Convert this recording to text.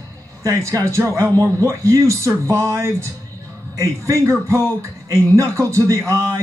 Thanks, guys. Joe Elmore, what you survived, a finger poke, a knuckle to the eye.